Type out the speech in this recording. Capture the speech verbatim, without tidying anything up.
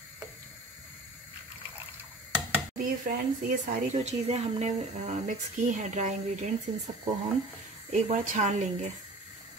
अभी फ्रेंड्स ये सारी जो चीज़ें हमने मिक्स की हैं ड्राई इंग्रेडिएंट्स, इन सबको हम एक बार छान लेंगे।